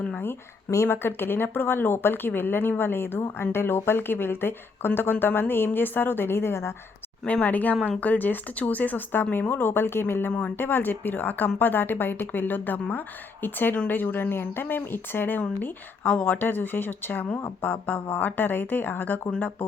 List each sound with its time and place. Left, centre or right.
0.9 s speech: left
7.3 s speech: left